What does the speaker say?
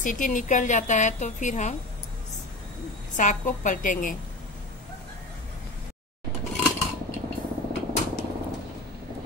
सीटी निकल जाता है तो फिर हम साग को पलटेंगे।